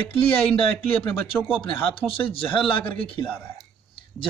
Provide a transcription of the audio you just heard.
Directly या indirectly अपने बच्चों को अपने हाथों से जहर ला करके खिला रहा है।